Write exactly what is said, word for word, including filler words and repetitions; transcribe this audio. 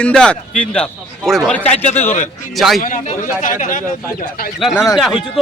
তিন দাঁত। তিন দাঁত। ওরে বাবা। মানে চার দাঁতে ধরেন। চাই। না, না, না, তিনটা হয়েছে তো।